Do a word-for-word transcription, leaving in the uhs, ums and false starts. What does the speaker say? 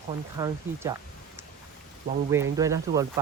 ค่อนข้างที่จะ วังเวงด้วยนะทุกคน